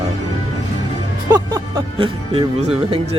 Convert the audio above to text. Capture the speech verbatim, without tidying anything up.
이게 무슨 횡재.